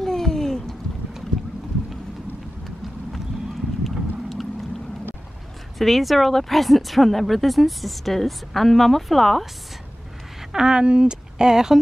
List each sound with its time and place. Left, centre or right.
0.0 s a sound: centre
3.9 s vehicle: centre
5.8 s speech: centre
10.5 s speech: centre